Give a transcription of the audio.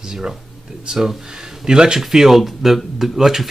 0. So the electric field, the electric